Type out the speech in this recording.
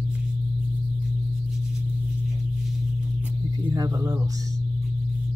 If you have a little